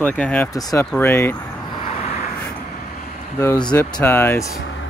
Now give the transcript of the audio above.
Like I have to separate those zip ties.